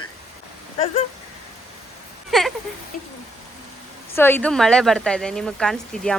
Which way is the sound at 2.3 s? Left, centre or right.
Centre.